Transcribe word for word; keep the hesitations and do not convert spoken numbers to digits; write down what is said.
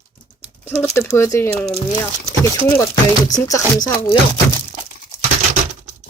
산 것들 보여드리는 건데요. 되게 좋은 것 같아요. 이거 진짜 감사하고요.